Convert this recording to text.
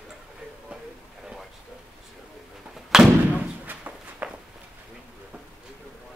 I watched the Discovery movie. Wind River.